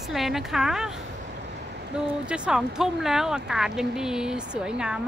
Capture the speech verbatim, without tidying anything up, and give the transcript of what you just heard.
เลยนะคะ ดูจะสองทุ่มแล้วอากาศยังดีสวยงาม